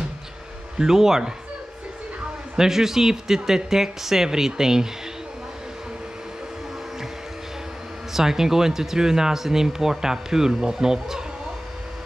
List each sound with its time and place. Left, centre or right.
0.7 s speech: centre
2.5 s speech: centre
8.1 s speech: centre